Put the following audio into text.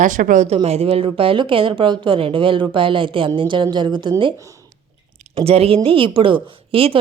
రాష్ట్ర ప్రభుత్వం 5,000 రూపాయలు, కేంద్ర ప్రభుత్వం 2,000 రూపాయలు అయితే అందించడం జరిగింది. ఇప్పుడు ఈ